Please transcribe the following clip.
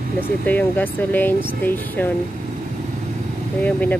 Tapos ito yung gasoline station. Ito yung